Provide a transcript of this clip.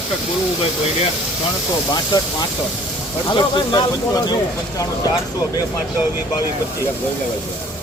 બોલવું ભાઈ કોઈને 362, 65, 68, 70, 55, 90, 95, 400, 2, 5, 10, 20, 22, 25.